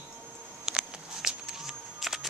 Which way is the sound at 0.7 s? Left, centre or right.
Centre.